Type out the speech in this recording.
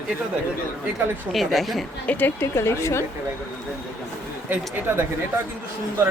এটা দেখেন, এই কালেকশনটা। এই দেখেন, এটা একটা কালেকশন। এটা দেখেন, এটা কিন্তু সুন্দর।